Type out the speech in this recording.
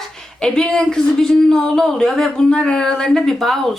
Birinin kızı birinin oğlu oluyor ve bunlar aralarında bir bağ oluşuyor.